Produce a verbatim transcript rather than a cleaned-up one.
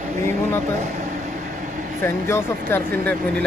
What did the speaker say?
മീങ്കുന്നത്ത് cent Joseph ചർച്ചിന്റെ മുന്നിൽ.